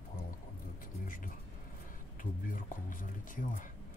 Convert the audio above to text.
Упала куда-то между туберкул залетела.